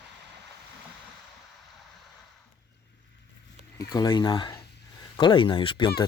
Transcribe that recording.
I kolejna już piąteczka.